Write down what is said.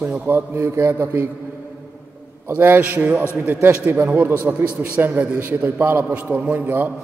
Asszonyokat, nőket, akik az első, az mint egy testében hordozva Krisztus szenvedését, ahogy Pál apostol mondja.